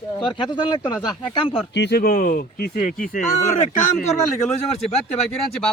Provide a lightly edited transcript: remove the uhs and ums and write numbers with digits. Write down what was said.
তোর খেতে জান লাগতো না, যা এক কাম কর। কিসে গো, কিসে কিসে? আরে কাম করবার লেগে লই যাবারছি, বাড়তে বাইকে আনছি।